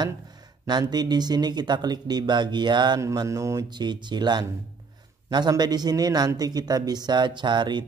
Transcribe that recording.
Nanti di sini kita klik di bagian menu cicilan. Nah, sampai di sini nanti kita bisa cari.